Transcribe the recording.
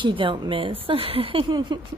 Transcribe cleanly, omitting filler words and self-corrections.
You don't miss.